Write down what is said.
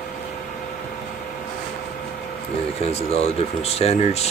And it comes with all the different standards.